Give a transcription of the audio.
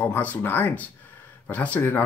Warum hast du eine 1? Was hast du denn da?